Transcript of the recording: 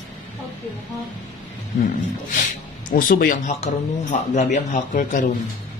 Okay, ha. Uso ba yung hack karon no? Ha, grabe ang hacker karon.